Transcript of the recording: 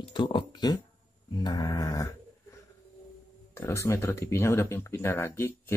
Itu oke. Nah, terus Metro TV-nya udah pindah lagi ke